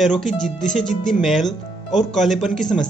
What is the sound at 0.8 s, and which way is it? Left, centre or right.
Speech, left.